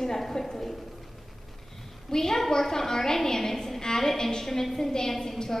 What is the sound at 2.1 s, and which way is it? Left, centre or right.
A woman's voice, centre.